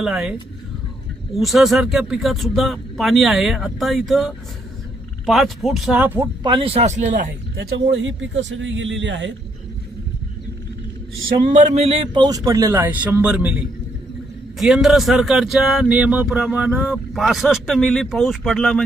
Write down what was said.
आहे. ऊसासारख्या पिकात सुद्धा पाणी आहे. आता इथं 5 फूट 6 फूट पाणी साचलेलं आहे, त्याच्यामुळे ही पिकं सगळी गेलेली आहेत. 100 मिली पाऊस पडलेला आहे, 100 मिली. केंद्र सरकारच्या नियमाप्रमाणे 65 मिली पाऊस पडला. म्हणजे.